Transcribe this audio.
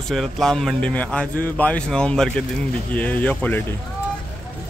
से रतलाम मंडी में आज 22 नवंबर के दिन बिकी है यह क्वालिटी।